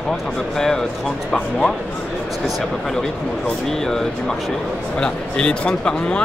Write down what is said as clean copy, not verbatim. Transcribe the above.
Rentre à peu près 30 par mois, parce que c'est à peu près le rythme aujourd'hui du marché. Voilà. Et les 30 par mois,